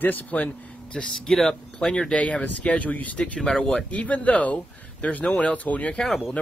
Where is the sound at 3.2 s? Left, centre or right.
Left.